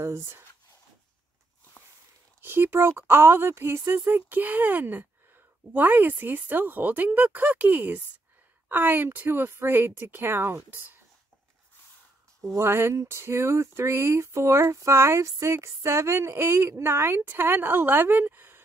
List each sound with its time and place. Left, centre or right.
0.0 s speech: right
2.4 s speech: right
12.5 s speech: right